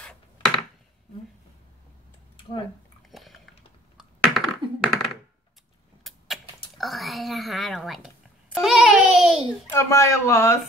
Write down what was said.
Go ahead. Oh, I don't like it. Hey! Amaya lost.